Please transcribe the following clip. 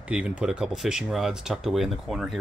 Could even put a couple fishing rods tucked away in the corner here.